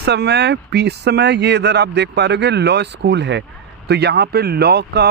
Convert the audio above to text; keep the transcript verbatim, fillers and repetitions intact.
समय इस समय ये इधर आप देख पा रहे हो लॉ स्कूल है, तो यहाँ पे लॉ का।